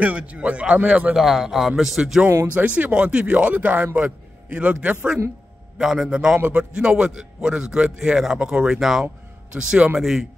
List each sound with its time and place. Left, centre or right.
0.0 s a man's voice: right
1.1 s a man's voice: centre
2.5 s a man's voice: right
5.8 s a man's voice: centre
8.7 s a man's voice: centre
9.5 s a man's voice: centre
9.9 s a man's voice: centre